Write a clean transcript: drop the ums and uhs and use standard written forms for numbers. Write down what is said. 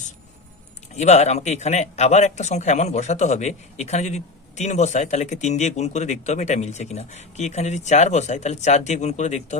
এবার আমাকে এখানে আবার একটা সংখ্যা এমন বসাতে হবে, এখানে যদি 3 বসাই তাহলে 3 দিয়ে গুণ করে দেখতে হবে এটা মিলছে কিনা, কি এখানে যদি 4 বসাই তাহলে 4 দিয়ে গুণ করে দেখতে হবে।